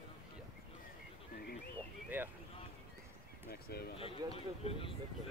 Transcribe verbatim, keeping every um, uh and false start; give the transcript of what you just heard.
Hier. Mhm. Oh, der. Merkst selber.